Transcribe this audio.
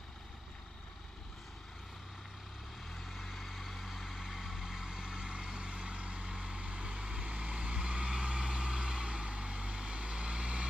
(no speech)